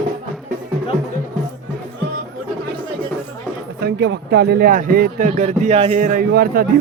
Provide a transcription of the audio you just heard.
असंख्य भक्त आलेले आहेत, गर्दी आहे, रविवारचा दिवस.